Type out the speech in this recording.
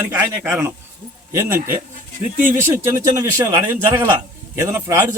దానికి ఆయనే కారణం. ఏంటంటే ప్రతి విషయం చిన్న చిన్న విషయాలు ఆడేం జరగల, ఏదైనా ఫ్రాడ్.